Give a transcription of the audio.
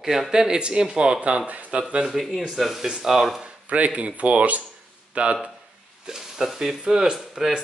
Okay, and then it's important that when we insert this our braking force, that we first press.